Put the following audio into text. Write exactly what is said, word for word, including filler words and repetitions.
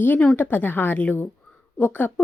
నూట పదహార్లు. ఒకప్పుడు.